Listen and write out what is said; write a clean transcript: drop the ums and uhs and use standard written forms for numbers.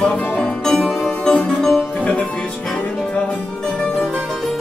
Avó de cada vez inventar.